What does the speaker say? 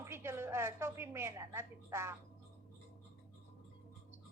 พี่เจริญช่องพี่เมนอ่ะน่าติดตาม